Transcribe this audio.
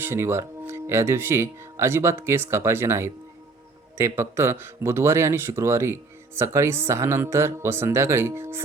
शनिवार या दिवशी अजिबात केस कापायचे नाहीत. ते फक्त बुधवारी आणि शुक्रवारी सकाळी 6 नंतर व संध्याकाळी.